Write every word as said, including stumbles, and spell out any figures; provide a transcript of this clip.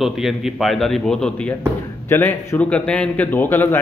होती है, इनकी पायदारी बहुत होती है। चलें शुरू करते हैं। इनके दो कलर्स।